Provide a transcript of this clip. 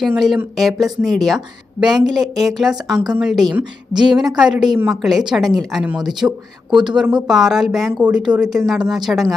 വിഷയങ്ങളിലും A+ നേടിയ ബാങ്കിലെ എ ക്ലാസ് അംഗങ്ങളുടെയും ജീവനക്കാരുടെയും മക്കളെ ചടങ്ങിൽ അനുമോദിച്ചു. കൂത്തുപറമ്പ് പാറാൽ ബാങ്ക് ഓഡിറ്റോറിയത്തിൽ നടന്ന ചടങ്ങ്.